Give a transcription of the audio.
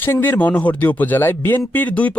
নরসিংদীর মনোহরদী উপজেলায় বিএনপির দুই